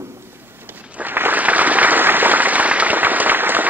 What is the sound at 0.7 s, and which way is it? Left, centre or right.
Applause, right.